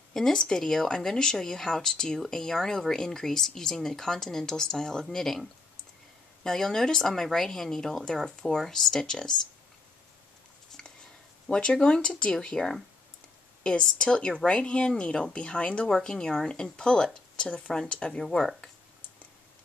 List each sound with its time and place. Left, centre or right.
0.1 s speech: centre
10.8 s a sound: centre
11.4 s speech: centre
15.9 s speech: centre